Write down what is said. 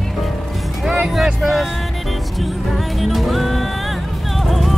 Merry Christmas! It is to ride in a one.